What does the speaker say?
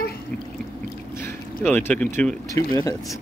It only took him two minutes.